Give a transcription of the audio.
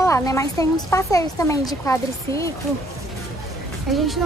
Lá, né? Mas tem uns passeios também de quadriciclo. A gente não